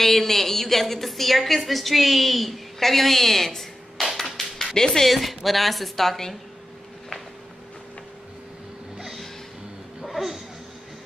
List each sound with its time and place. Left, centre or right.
0.0 s a woman's voice: centre
4.2 s music: centre
4.7 s speech: centre
5.0 s a woman's voice: centre
10.0 s a sound: centre